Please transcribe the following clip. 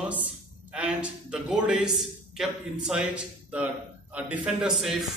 And the gold is kept inside the defender safe.